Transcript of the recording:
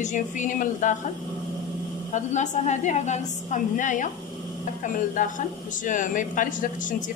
يجي مفيني من الداخل. هاد البلاصة هادي عاود نلصقها من هنايا هكا من الداخل باش ما يبقاليش داك التشنتيف.